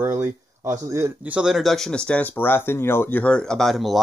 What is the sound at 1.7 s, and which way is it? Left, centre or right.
Speech, centre.